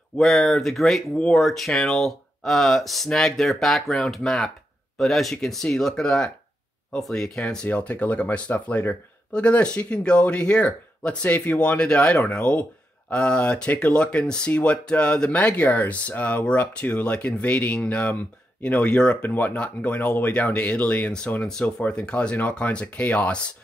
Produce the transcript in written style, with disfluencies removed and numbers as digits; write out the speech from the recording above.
where the Great War Channel snagged their background map. But as you can see, look at that. Hopefully you can see. I'll take a look at my stuff later. But look at this. You can go to here. Let's say if you wanted to, I don't know, take a look and see what the Magyars were up to, like invading, you know, Europe and whatnot, and going all the way down to Italy and so on and so forth, and causing all kinds of chaos.